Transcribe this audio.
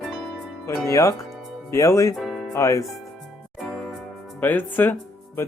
Коньяк «Белый аист». Бейцы.